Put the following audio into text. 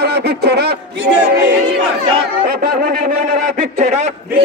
দিচ্ছে ডাক, বাঘমুন্ডির মহিলারা দিচ্ছে ডাক।